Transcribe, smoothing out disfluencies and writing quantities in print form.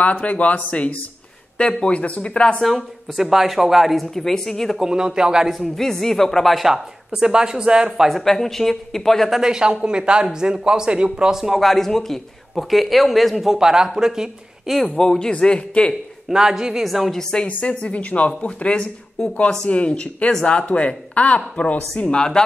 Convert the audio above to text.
4 é igual a 6. Depois da subtração, você baixa o algarismo que vem em seguida. Como não tem algarismo visível para baixar, você baixa o zero, faz a perguntinha e pode até deixar um comentário dizendo qual seria o próximo algarismo aqui. Porque eu mesmo vou parar por aqui e vou dizer que na divisão de 629 por 13, o quociente exato é aproximadamente.